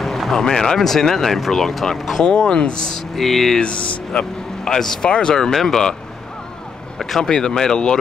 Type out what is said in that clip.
Oh man, I haven't seen that name for a long time. Corns is, as far as I remember, a company that made a lot